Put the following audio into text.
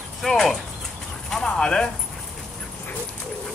So, haben wir alle.